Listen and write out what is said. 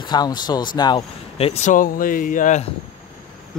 Councils now. It's only.